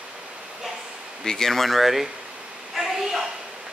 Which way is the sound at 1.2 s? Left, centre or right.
Centre.